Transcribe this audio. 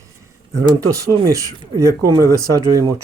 Ґрунтосуміш, в яку ми висаджуємо.